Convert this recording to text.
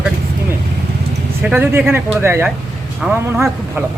সরকারি স্কিমে, সেটা যদি এখানে করে দেওয়া যায়, আমার মনে হয় খুব ভালো হয়।